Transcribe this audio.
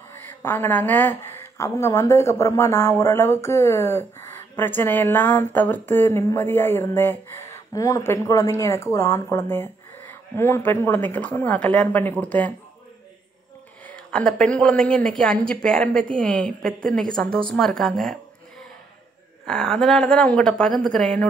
வாங்கினாங்க. அவங்க வந்ததுக்கப்புறமா நான் ஓரளவுக்கு பிரச்சனையெல்லாம் தவிர்த்து நிம்மதியாக இருந்தேன். 3 பெண் குழந்தைங்க எனக்கு, ஒரு ஆண் குழந்தைங்க. 3 பெண் குழந்தைங்களுக்கும் நான் கல்யாணம் பண்ணி கொடுத்தேன். அந்த பெண் குழந்தைங்க இன்றைக்கி 5 பேரம்பேத்தி பெற்று இன்றைக்கி சந்தோஷமாக இருக்காங்க. அதனால தான் நான் உங்கள்கிட்ட பகிர்ந்துக்கிறேன். என்னோட.